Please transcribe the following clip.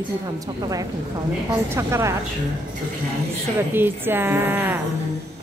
วิธีทำช็อกโกแลตของเขาห้องช็อกโกแลต สวัสดีจ้า